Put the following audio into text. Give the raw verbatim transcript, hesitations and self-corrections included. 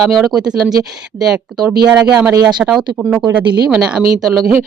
আমি ওরে কইতেছিলাম যে দেখ, তোর বিয়ার আগে আমার এই আশাটাও তুই পূর্ণ কইরা দিলি, মানে আমি তোর লগে।